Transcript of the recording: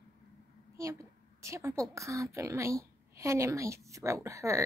I have a terrible cough and my head and my throat hurt.